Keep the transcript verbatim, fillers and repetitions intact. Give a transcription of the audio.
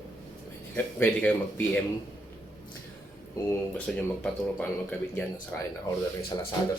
Pwede, pwede kayo mag-P M kung gusto nyo magpaturo paano magkabit dyan sakali na order kayo sa Lazada.